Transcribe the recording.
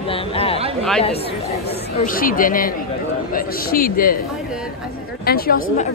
Them at I did. Or she didn't, but she did. I did. And she also met a